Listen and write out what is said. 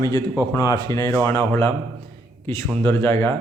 আমি যেহেতু কখনো আসি নাই, রওনা হলাম। কি সুন্দর জায়গা।